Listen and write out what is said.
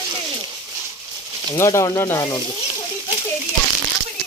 എങ്ങോട്ടാ കൊണ്ടോണ്ടാ പറഞ്ഞു കൊടുത്തു. ശരിയാ.